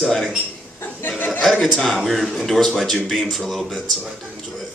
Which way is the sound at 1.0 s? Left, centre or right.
Left.